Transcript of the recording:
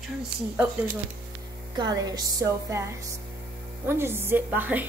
I'm trying to see. Oh, there's one. God, they are so fast. One just zipped by.